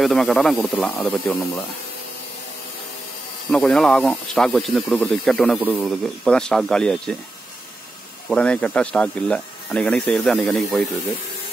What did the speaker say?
விதமாக கேட்டாலும் கொடுத்துடலாம், அதை பற்றி ஒன்றும் இல்லை. இன்னும் கொஞ்ச நாள் ஆகும் ஸ்டாக் வச்சுருந்து கொடுக்குறதுக்கு, கேட்டோன்னே கொடுக்குறதுக்கு. இப்போ தான் ஸ்டாக் காலியாச்சு. உடனே கேட்டால் ஸ்டாக் இல்லை. அன்றைக்கி அன்றைக்கி செய்கிறது அன்றைக்கி அன்றைக்கி போயிட்டுருக்கு.